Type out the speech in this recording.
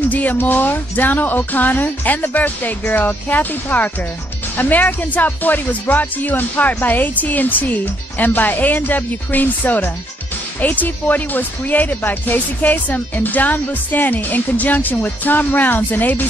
Dia Moore, Donald O'Connor, and the birthday girl, Kathy Parker. American Top 40 was brought to you in part by AT&T and by A&W Cream Soda. AT40 was created by Casey Kasem and Don Bustani in conjunction with Tom Rounds and ABC.